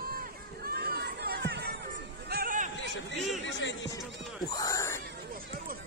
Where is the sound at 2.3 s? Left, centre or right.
Right.